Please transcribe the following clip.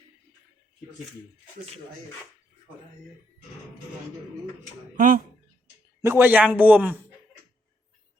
คิดอยู่ สไลด์พอได้เยอะยางเยอะอยู่สไลด์ นึกว่ายางบวม